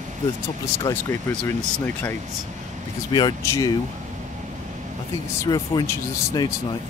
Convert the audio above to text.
The top of the skyscrapers are in the snow clouds because we are due, I think it's 3 or 4 inches of snow tonight.